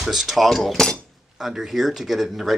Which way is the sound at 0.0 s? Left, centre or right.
Centre.